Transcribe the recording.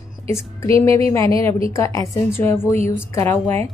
इस क्रीम में भी मैंने रबड़ी का एसेंस जो है वो यूज़ करा हुआ है।